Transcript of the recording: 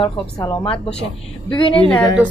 خوب، سلامت باشین. ببینین.